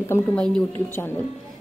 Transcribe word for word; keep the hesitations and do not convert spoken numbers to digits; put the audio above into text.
Welcome to my YouTube channel.